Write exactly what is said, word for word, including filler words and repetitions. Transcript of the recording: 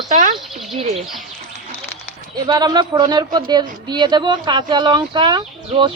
গোটা জিরে। এবার আমরা ফোড়নের উপর দিয়ে দেবো কাঁচা লঙ্কা, রসুন।